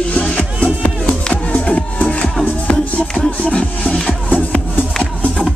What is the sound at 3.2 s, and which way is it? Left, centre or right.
Music, centre.